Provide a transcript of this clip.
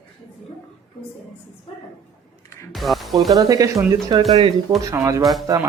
30276455। Kolkata থেকে সঞ্জিত সরকারের report, সমাজবার্তা।